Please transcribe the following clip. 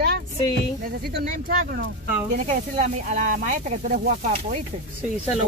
Sí. ¿Necesito un name tag o no? No. Tienes que decirle a la maestra que tú eres walk up, ¿oíste? Sí, se lo